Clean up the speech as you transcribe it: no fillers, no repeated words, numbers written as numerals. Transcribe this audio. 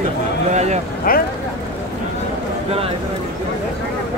हैं?